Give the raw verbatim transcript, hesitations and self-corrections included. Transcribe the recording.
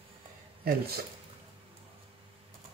Else.